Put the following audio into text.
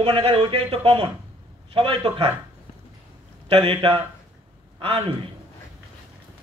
মনে করে ওইটাই তো কমন, সবাই তো খায়, তাহলে এটা আনইউজুয়াল।